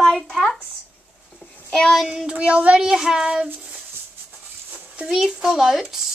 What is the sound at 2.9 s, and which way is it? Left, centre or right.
Speech, centre.